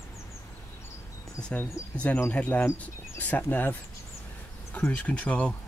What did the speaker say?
So xenon headlamps, sat nav, cruise control.